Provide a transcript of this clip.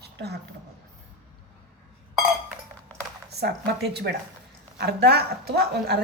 ಇಷ್ಟು ಹಾಕ್ಬಿಡ್ಬೋದು, ಸಾಕು. ಮತ್ತೆ ಹೆಚ್ಚು ಬೇಡ. ಅರ್ಧ ಅಥವಾ ಒಂದು ಅರ್ಧ.